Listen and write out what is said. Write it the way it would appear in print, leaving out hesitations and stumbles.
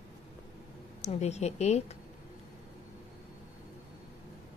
देखिए एक।